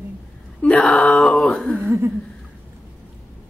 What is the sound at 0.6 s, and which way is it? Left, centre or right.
A man's voice, centre.